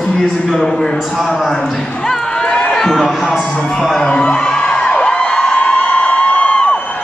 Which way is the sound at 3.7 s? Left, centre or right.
Centre.